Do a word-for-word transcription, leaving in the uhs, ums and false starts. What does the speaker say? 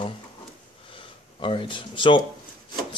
All right, so.